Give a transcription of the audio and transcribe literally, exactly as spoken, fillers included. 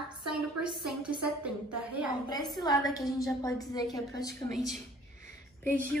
Saindo por cento e setenta reais. Bom, pra esse lado aqui a gente já pode dizer que é praticamente page.